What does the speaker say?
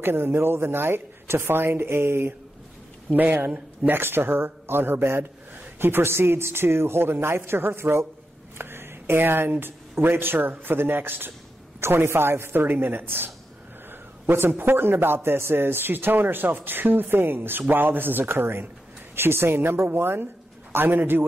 In the middle of the night to find a man next to her on her bed. He proceeds to hold a knife to her throat and rapes her for the next 25, 30 minutes. What's important about this is she's telling herself two things while this is occurring. She's saying, number one, I'm going to do